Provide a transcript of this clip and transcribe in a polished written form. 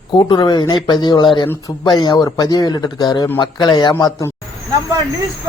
கூட்டுறவு இணை பதிவாளர் என் சுப்பையா ஒரு பதிவு வெளியிட்டிருக்காரு. மக்களை ஏமாத்தும் நம்ம நியூஸ்.